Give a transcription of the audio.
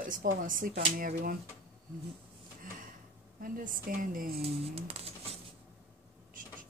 It's falling asleep on me, everyone. Understanding.